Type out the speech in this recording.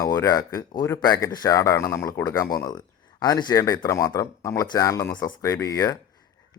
ഒരാൾക്ക് ഒരു പാക്കറ്റ് ഷാഡാണ് നമ്മൾ കൊടുക്കാൻ പോകുന്നത്. അതിന് ചെയ്യേണ്ട ഇത്ര മാത്രം. നമ്മളെ ചാനലൊന്ന് സബ്സ്ക്രൈബ് ചെയ്യുക.